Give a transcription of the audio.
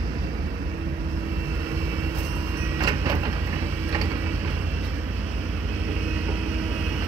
(no speech)